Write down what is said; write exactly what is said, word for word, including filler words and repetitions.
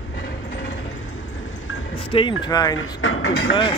The steam train is reversed.